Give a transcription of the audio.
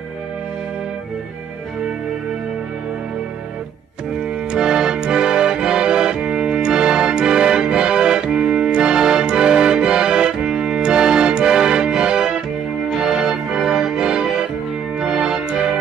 (no speech)